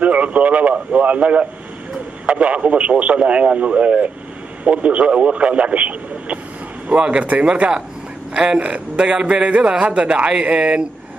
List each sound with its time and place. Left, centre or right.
0.0 s a man's voice: right